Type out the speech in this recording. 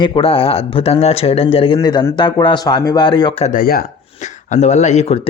కూడా అద్భుతంగా చేయడం జరిగింది. ఇదంతా కూడా స్వామివారి యొక్క దయ. అందువల్ల ఈ కృత్తిక.